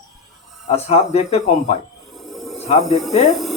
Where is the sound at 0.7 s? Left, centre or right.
Left.